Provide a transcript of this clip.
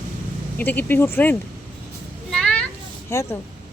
এটা কি পিহুর ফ্রেন্ড? না। হ্যাঁ তো।